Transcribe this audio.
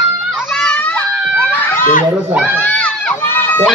Villarosa.